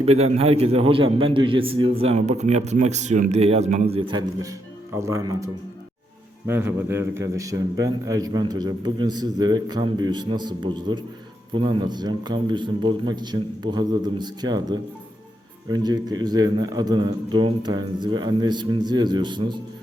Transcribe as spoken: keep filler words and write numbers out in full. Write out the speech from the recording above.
Eden herkese hocam ben de ücretsiz yıldızname bakımı yaptırmak istiyorum diye yazmanız yeterlidir. Allah'a emanet olun. Merhaba değerli kardeşlerim, ben Ercüment Hoca. Bugün sizlere kan büyüsü nasıl bozulur bunu anlatacağım. Kan büyüsünü bozmak için bu hazırladığımız kağıdı öncelikle üzerine adını, doğum tarihinizi ve anne isminizi yazıyorsunuz.